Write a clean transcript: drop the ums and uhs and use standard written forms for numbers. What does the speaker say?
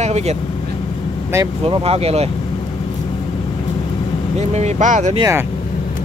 ครับพี่เกียรติ ในสวนมะพร้าวแกเลย นี่ไม่มีป้าแถวเนี้ย